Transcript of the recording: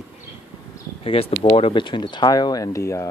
I guess the border between the tile and the